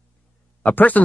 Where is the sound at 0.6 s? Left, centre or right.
Left.